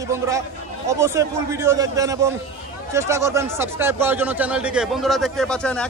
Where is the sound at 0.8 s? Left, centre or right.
Centre.